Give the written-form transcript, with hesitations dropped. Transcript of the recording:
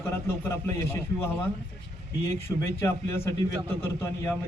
लवकरात लवकर आपला यशस्वी व्हावा ही एक शुभेच्छा आपल्यासाठी व्यक्त करतो आणि यामध्ये.